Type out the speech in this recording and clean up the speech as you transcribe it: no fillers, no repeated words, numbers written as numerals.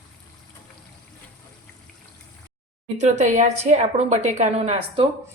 મિત્રો, તૈયાર છે આપણો બટેકાનો નાસ્તો.